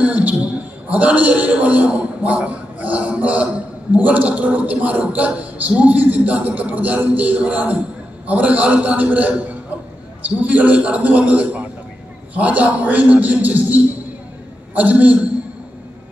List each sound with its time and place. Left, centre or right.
0.0 s a man's voice: right